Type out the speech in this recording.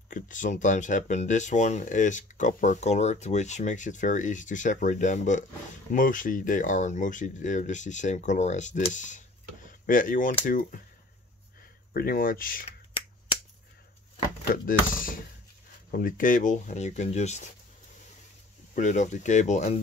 Could sometimes happen. This one is copper colored, which makes it very easy to separate them, but mostly they aren't. Mostly they're just the same color as this. But yeah, you want to pretty much cut this from the cable, and you can just pull it off the cable. And